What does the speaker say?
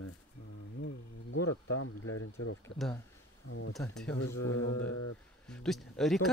Ну, город там для ориентировки. Да. Вот. Да, я уже понял, да. То есть река.